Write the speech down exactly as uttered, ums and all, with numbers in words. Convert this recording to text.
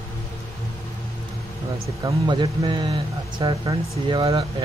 वैसे कम बजट में अच्छा है फ्रेंड्स ये वाला।